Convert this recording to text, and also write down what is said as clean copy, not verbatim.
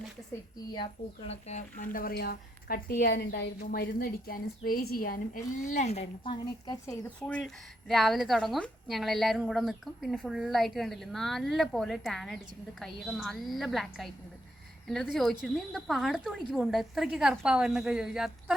ഒക്കെ സെറ്റ് ചെയ്യുക, പൂക്കളൊക്കെ എന്താ പറയുക കട്ട് ചെയ്യാനുണ്ടായിരുന്നു, മരുന്നടിക്കാനും സ്പ്രേ ചെയ്യാനും എല്ലാം ഉണ്ടായിരുന്നു. അപ്പോൾ അങ്ങനെയൊക്കെ ചെയ്ത് ഫുൾ രാവിലെ തുടങ്ങും, ഞങ്ങളെല്ലാവരും കൂടെ നിൽക്കും. പിന്നെ ഫുള്ളായിട്ട് കണ്ടില്ലേ നല്ല പോലെ ടാൻ അടിച്ചിട്ടുണ്ട്, കൈയൊക്കെ നല്ല ബ്ലാക്ക് ആയിട്ടുണ്ട്. എന്റെ അടുത്ത് ചോദിച്ചിരുന്നു, എന്താ പാടത്ത് പണിക്ക് പോകണ്ട എത്രയ്ക്ക് കറുപ്പാവാന്നൊക്കെ ചോദിച്ചു. അത്ര.